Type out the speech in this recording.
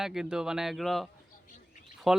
কিন্তু মানে এগুলো ফল।